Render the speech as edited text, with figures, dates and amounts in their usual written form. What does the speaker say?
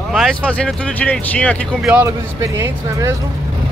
Mas fazendo tudo direitinho aqui com biólogos experientes, não é mesmo?